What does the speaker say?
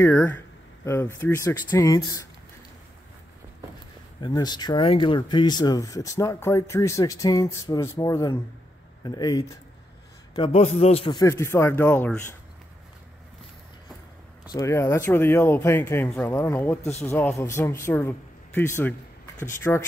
Here of 3/16 and this triangular piece of, it's not quite 3/16, but it's more than an eighth. Got both of those for $55. So yeah, that's where the yellow paint came from. I don't know what this was off of, some sort of a piece of construction.